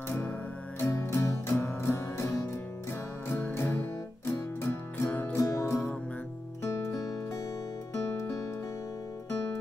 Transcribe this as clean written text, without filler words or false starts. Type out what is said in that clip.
My kind of woman.